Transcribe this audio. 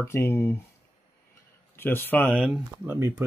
Working just fine. Let me put